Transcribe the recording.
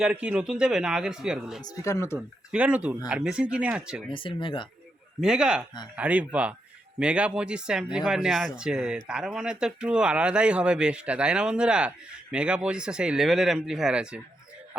Speaker কি নতুন দেবে না আগের স্পিকারগুলো? স্পিকার নতুন। স্পিকার নতুন। হ্যাঁ। আর মেশিন কি নেওয়া হচ্ছে? Machine mega. Mega? হ্যাঁ। আরে বাহ, মেগা 2500 অ্যাম্পলিফায়ার নেওয়া 2500। হচ্ছে, তার মানে তো একটু আলাদাই হবে বেসটা, তাই না বন্ধুরা? মেগা 2500 সেই লেভেলের অ্যাম্পলিফায়ার আছে।